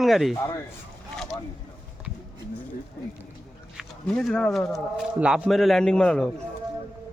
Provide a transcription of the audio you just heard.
গাড়ি লাফ মেরে ল্যান্ডিং মারালো।